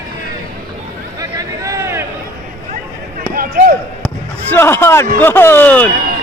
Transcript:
Shot goal.